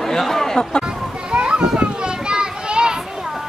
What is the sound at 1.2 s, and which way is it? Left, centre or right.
Children playing, right.